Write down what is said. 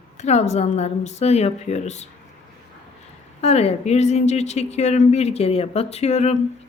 Trabzanlarımızı yapıyoruz. Araya bir zincir çekiyorum, bir geriye batıyorum.